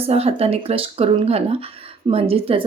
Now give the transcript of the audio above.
हाताने क्रश करून घाला, म्हणजे त्याचा.